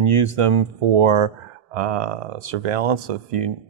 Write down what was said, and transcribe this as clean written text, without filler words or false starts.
Use them for surveillance if you